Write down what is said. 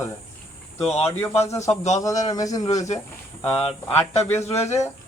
তো অডিও পালসের সব 10,000-এর মেশিন রয়েছে, আর 8টা বেস রয়েছে।